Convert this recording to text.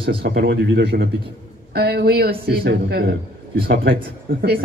Ça sera pas loin du village olympique. Oui, aussi. Tu sais, donc tu seras prête. C'est.